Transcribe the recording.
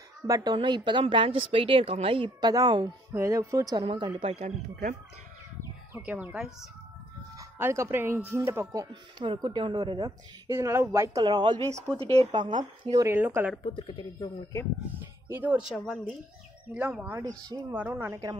But ஒன்றும் இப்போ தான் பிரான்ச்சஸ் போயிட்டே இருக்காங்க. இப்போ தான் ஏதோ ஃப்ரூட்ஸ் வரும்போது கண்டிப்பாக வைக்கான்னு போடுறேன். ஓகேவா காய்ஸ்? அதுக்கப்புறம் இந்த பக்கம் ஒரு குட்டி ஒன்று ஒரு இது நல்லா white colour always பூத்துட்டே இருப்பாங்க. இது ஒரு எல்லோ கலர் பூத்துருக்கு தெரியுது உங்களுக்கு. இது ஒரு செவ்வந்தி. இதெல்லாம் வாடிச்சு வரும்னு நினைக்கிறேன்.